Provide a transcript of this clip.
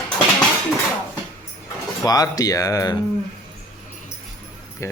பார்ட்டியா?